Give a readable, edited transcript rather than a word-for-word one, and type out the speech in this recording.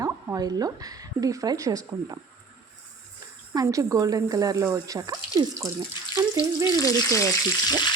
ఆయిల్లో deep fry చేసుకుంటాం. మంచి గోల్డెన్ కలర్లో వచ్చాక తీసుకోవడమే, అంతే. వేడి వేడి KFC chicken.